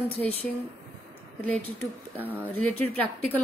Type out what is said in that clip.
Threshing related practical.